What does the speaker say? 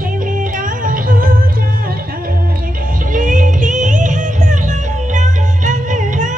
मेरा हो जाता है, लेती है तमन्ना।